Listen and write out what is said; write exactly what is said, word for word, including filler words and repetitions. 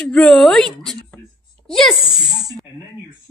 Right? Yes!